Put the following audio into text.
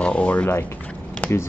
or like use.